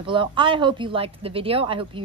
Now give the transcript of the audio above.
Below. I hope you liked the video. I hope you